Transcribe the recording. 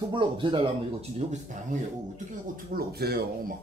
Two block 없애달라면 이거 진짜 여기서 당황해요. 어떻게 이거 two block 없애요? 막.